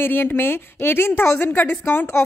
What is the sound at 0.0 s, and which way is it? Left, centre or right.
A woman's voice, left.